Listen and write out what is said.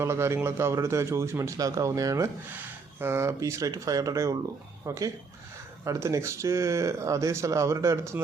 എന്നുള്ള കാര്യങ്ങളൊക്കെ അവരുടെ അടുത്ത് ചോദിച്ച് മനസ്സിലാക്കാവുന്നതാണ്. പീസ് റേറ്റ് 500 ഉള്ളൂ. ഓക്കെ, അടുത്ത നെക്സ്റ്റ് അതേ സ്ഥലം അവരുടെ അടുത്ത്.